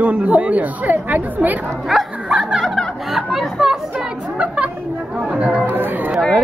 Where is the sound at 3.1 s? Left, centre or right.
Centre.